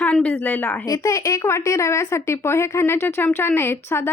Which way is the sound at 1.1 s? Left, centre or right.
Left.